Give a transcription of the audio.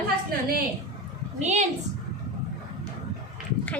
খাস না, নে। মিন্স।